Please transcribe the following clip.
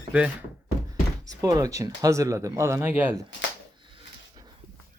Ve spor için hazırladığım alana geldim.